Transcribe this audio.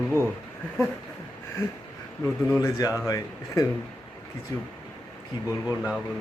বলবো, নতুন হলে যা হয়, কিছু কি বলবো না বলবো।